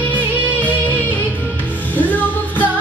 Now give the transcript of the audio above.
Любовта.